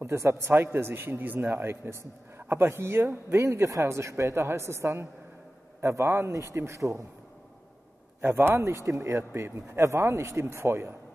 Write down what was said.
Und deshalb zeigt er sich in diesen Ereignissen. Aber hier, wenige Verse später, heißt es dann, er war nicht im Sturm, er war nicht im Erdbeben, er war nicht im Feuer.